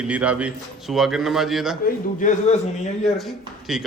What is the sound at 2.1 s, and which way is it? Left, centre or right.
Speech, left.